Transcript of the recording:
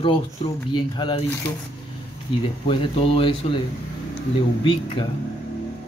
Rostro bien jaladito, y después de todo eso le ubica.